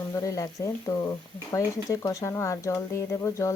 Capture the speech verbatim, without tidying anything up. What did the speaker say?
সুন্দরই লাগছে। তো হয়ে এসেছে কষানো, আর জল দিয়ে দেবো। জল।